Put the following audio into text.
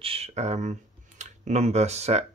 Number set.